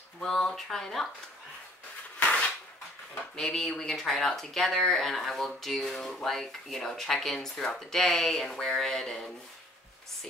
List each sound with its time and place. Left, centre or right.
0.2 s speech: centre
2.1 s a sound: left
3.3 s speech: centre